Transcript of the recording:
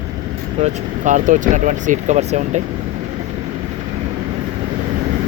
చూడొచ్చు, కార్తో వచ్చినటువంటి సీట్ కవర్సే ఉంటాయి.